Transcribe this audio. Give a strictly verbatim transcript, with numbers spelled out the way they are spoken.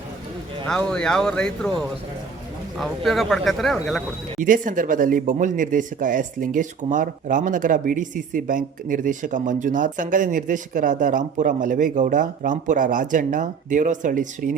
ನಾವು ಯಾವ ರೈತರು ಉಪಯೋಗ ಪಡ್ಕೋತಾರೆ ಅವ್ರಿಗೆಲ್ಲ ಕೊಡ್ತೀವಿ. ಇದೇ ಸಂದರ್ಭದಲ್ಲಿ ಬಮೂಲ್ ನಿರ್ದೇಶಕ S Lingesh Kumar, Ramanagara BDCC bank ನಿರ್ದೇಶಕ ಮಂಜುನಾಥ್, ಸಂಘದ ನಿರ್ದೇಶಕರಾದ ರಾಂಪುರ ಮಲವೇಗೌಡ, ರಾಂಪುರ ರಾಜಣ್ಣ, ದೇವರಸಳ್ಳಿ ಶ್ರೀನಿವಾಸ್.